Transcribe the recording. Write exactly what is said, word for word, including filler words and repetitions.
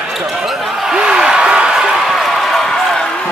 To Hunter.